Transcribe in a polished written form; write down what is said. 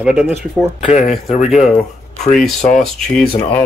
Have I done this before? Okay, there we go. Pre-sauce, cheese, and olive.